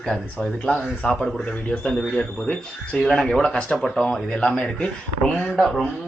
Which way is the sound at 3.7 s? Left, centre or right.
Centre.